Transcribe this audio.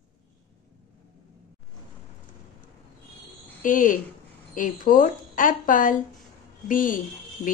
A for apple. B.